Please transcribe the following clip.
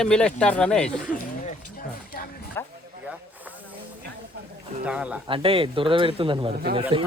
మిలస్టార్ రమేష్. అంటే దురద పెడుతుంది అనమాట.